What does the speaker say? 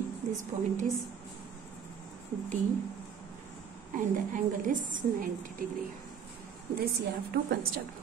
This point is D and the angle is 90 degree. This you have to construct.